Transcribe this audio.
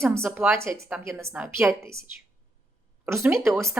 Заплатять там, я не знаю, 5 тисяч. Розумієте, ось.